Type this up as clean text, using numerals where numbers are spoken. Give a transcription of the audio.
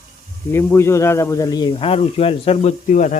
લીંબુ જો દાદા બધા લઈ આવી. સારું છે, હાલ શરબત પીવા થાય.